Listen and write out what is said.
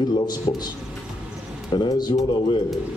We love sports. And as you all are aware,